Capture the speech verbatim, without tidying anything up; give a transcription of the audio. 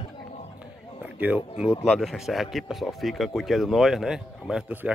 Aqui no outro lado dessa serra aqui, pessoal, fica Coité do Noia, né? Amanhã, se Deus quiser.